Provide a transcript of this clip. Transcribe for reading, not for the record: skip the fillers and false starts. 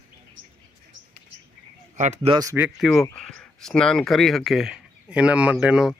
8-10 વ્યક્તિઓ સ્નાન કરી શકે એના માટેનો.